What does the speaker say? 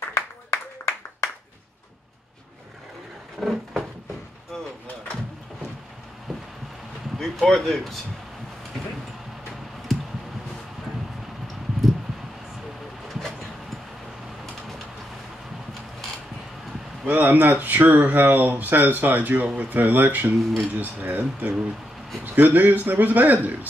Oh my. Newport News. Well, I'm not sure how satisfied you are with the election we just had. There was good news and there was bad news.